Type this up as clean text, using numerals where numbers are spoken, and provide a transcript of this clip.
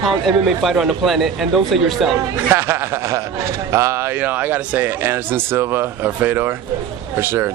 Pound MMA fighter on the planet, and don't say yourself. You know, I got to say Anderson Silva or Fedor, for sure.